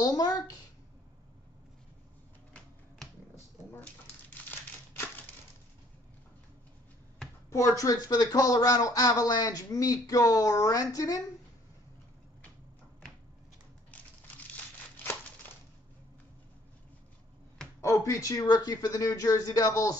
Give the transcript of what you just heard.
Ullmark. Portraits for the Colorado Avalanche, Mikko Rantanen. OPC rookie for the New Jersey Devils,